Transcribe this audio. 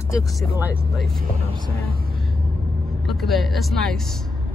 Still can see the lights, though, you feel what I'm saying? Look at that. That's nice.